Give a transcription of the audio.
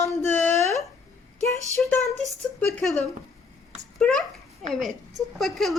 Gel şuradan düz tut bakalım. Tut bırak. Evet, tut bakalım.